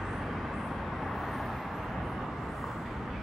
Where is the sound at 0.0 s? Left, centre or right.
Centre.